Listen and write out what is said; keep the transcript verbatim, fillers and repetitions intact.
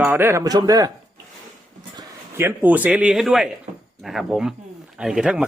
อเด้อท่านผู้ชมเด้อ เขียนปู่เสรีให้ด้วยนะครับผมไอ้กระทั่งมา